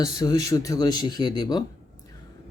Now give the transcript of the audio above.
সহি শুদ্ধ করে শিখিয়ে দেব।